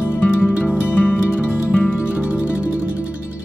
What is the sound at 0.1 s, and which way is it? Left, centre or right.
Music, left.